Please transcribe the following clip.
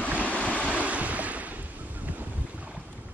(no speech)